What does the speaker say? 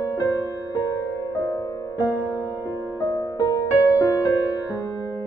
(no speech)